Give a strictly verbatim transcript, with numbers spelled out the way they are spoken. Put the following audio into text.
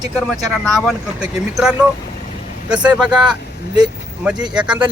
कर्मचाऱ्यांना आवाहन करतो की मित्रांनो, कसं आहे बघा, ले म्हणजे एखादा.